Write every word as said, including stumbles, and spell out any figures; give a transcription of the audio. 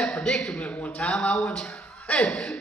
That predicament one time. I went.